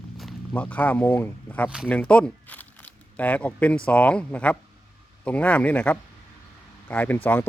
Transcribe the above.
มะค่าโมงนะครับหนึ่งต้น แตกออกเป็น2นะครับ ตรงง่ามนี้นะครับ กลายเป็น2